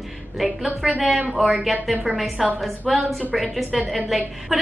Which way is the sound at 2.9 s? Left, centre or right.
Centre.